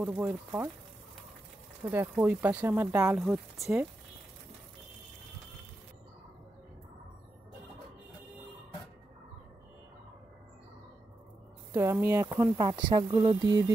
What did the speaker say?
করবো এরপর। তো দেখো ওই পাশে আমার ডাল হচ্ছে। তো আমি এখন পাট শাকগুলো দিয়ে দিলাম।